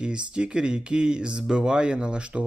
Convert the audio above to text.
Стікер, який збиває налаштування.